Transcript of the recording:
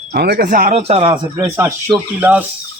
আমাদের কাছে আরও চারা আছে, প্রায় 400 প্লাস।